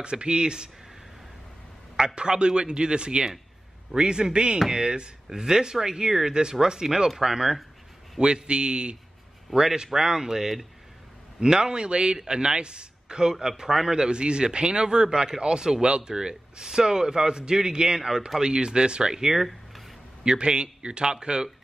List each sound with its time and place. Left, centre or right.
0.0 s speech: right
2.1 s speech: right
8.2 s speech: right
9.5 s speech: centre
13.9 s speech: right
19.1 s speech: centre
20.2 s speech: right